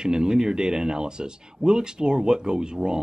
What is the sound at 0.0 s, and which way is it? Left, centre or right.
Speech, centre.